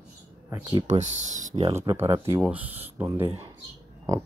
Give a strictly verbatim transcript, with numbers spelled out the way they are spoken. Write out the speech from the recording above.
Aquí pues ya los preparativos donde.